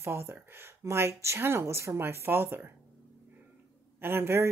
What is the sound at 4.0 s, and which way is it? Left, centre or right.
Speech, right.